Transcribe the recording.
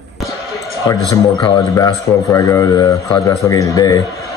Watching some more college basketball before I go to the college basketball game today.